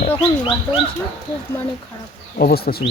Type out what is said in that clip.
তখন লকডাউন ছিল, খুব মানে খারাপ অবস্থা ছিল।